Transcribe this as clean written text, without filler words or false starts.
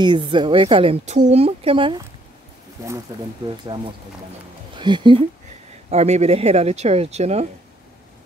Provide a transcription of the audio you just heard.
These, what you call them, tomb, Kemar? You can say them person must husband and wife. Or maybe the head of the church, you know? Yeah.